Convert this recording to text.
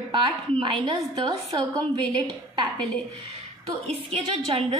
Part minus the circumvallate papillae. तो इसके जो जनरल